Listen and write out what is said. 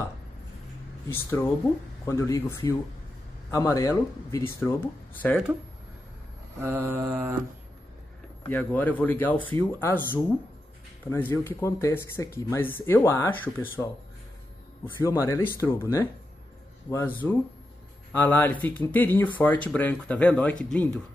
Estrobo, quando eu ligo o fio amarelo, vira estrobo, certo? E agora eu vou ligar o fio azul para nós ver o que acontece com isso aqui. Mas eu acho, pessoal, o fio amarelo é estrobo, né? O azul, ah lá, ele fica inteirinho forte branco, tá vendo? Olha que lindo.